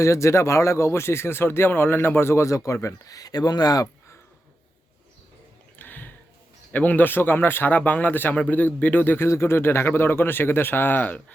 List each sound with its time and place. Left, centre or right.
0.0 s speech: left
5.8 s a sound: left
6.7 s speech: left
7.8 s a man's voice: left
9.2 s speech: left